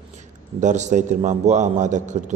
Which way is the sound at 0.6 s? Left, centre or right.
Right.